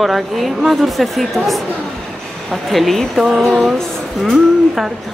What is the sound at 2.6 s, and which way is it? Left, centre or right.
Speech, centre.